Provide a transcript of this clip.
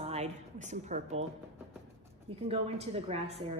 Side with some purple. You can go into the grass area.